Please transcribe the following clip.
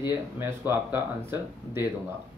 मैं उसको आपका आंसर दे दूंगा।